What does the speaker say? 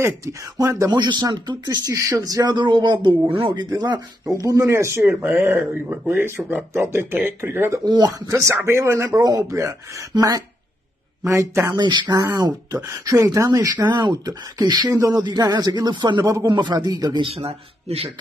Guarda, mo ci stanno tutti questi scienziati dello pallone, no? Che ti danno, non possono essere, beh, questo, la tecnica, guarda, sapevano proprio. Ma i talent scout, cioè i talent scout che scendono di casa, che lo fanno proprio come fatica, che sono, dice,